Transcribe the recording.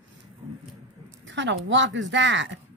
What kind of walk is that?